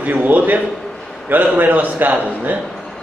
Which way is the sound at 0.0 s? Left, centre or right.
Right.